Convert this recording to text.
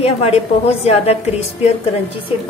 ये हमारे बहुत ज़्यादा क्रिस्पी और क्रंची से।